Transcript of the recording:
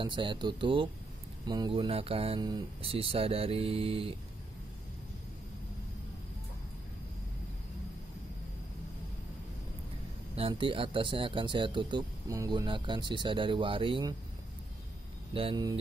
Saya tutup menggunakan sisa dari nanti atasnya akan saya tutup menggunakan sisa dari waring, dan